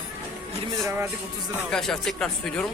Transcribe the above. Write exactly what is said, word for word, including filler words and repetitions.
yirmi lira verdik, otuz lira. Arkadaşlar, tekrar söylüyorum.